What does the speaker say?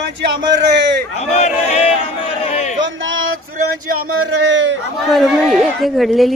अमर रहे, अमर रहे, अमर रहे. सोमनाथ सूर्यवंशी अमर रहे. परभणी येथे घडलेली.